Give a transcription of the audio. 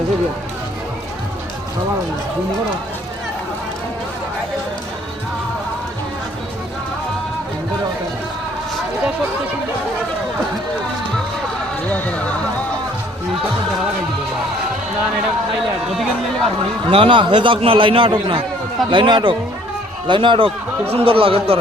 না, না, হে যাক না, লাইনো আটক না, লাইনো আটক, লাইনো আটক, খুব সুন্দর লাগে তোর।